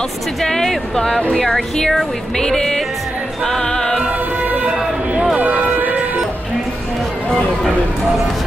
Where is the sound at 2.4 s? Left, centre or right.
Centre.